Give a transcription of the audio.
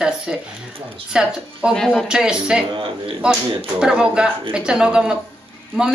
Se sad obuče se od prvoga eto nogom.